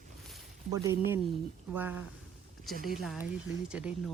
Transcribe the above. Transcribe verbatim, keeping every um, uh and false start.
บ่ได้เน้นว่าจะได้หลายหรือจะได้น้อย.